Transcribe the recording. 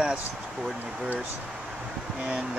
Fast forward and reverse, and